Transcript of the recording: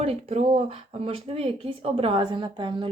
Говорить про, можливо, якісь образи, напевно.